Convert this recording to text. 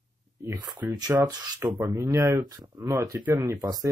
их включат, что поменяют. Ну а теперь непосредственно.